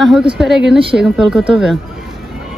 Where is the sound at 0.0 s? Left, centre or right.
Centre.